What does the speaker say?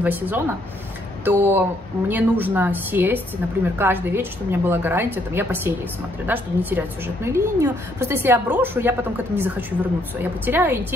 Сезона, то мне нужно сесть, например, каждый вечер, чтобы у меня была гарантия, там, я по серии смотрю, да, чтобы не терять сюжетную линию. Просто если я брошу, я потом к этому не захочу вернуться. Я потеряю интерес.